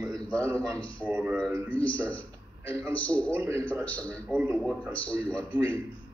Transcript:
Environment for UNICEF, and also all the interaction and all the work also you are doing.